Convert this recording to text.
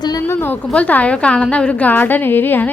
ഇതിൽ നിന്ന് നോക്കുമ്പോൾ താഴെ കാണുന്ന ഒരു ഗാർഡൻ ഏരിയ ആണ്.